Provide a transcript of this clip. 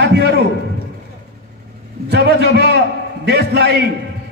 साथीहरू, जब जब देशलाई।